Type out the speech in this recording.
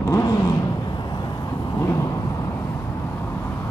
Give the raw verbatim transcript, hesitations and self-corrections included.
(no speech)